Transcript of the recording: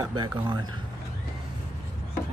Back on.